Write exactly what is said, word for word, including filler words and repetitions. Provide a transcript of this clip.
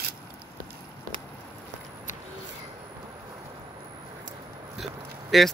Es